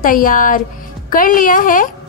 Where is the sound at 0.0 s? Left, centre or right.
Left.